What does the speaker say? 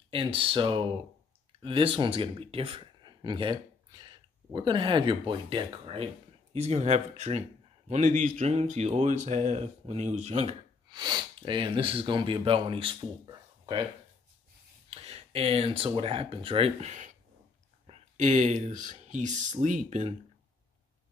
And so this one's going to be different, okay? We're going to have your boy Deku, right? He's going to have a dream. One of these dreams he always had when he was younger. And this is going to be about when he's 4, okay? And so what happens, right, is he's sleeping.